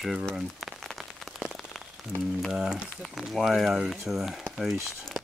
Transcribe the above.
River and way over to the east.